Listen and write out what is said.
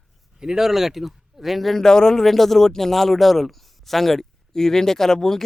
ఎన్ని డోర్లు కట్టిను? రెండు రెండు డవరలు, రెండు వదులు కొట్టిన 4 డవరలు సంగడి. ఈ 2 ఎకరాల భూమికి.